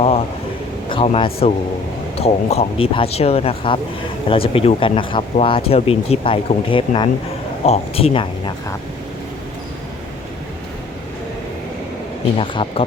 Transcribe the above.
เข้ามาสู่โถงของ Departure นะครับเดี๋ยวเราจะไปดูกันนะครับว่าเที่ยวบินที่ไปกรุงเทพนั้นออกที่ไหนนะครับ นี่นะครับก็